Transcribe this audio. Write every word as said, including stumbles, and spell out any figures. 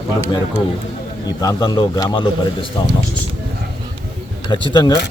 పిలుపు మేరకు ఈ ప్రాంతంలో గ్రామాల్లో పర్యటిస్తూ ఉన్నాం. ఖచ్చితంగా.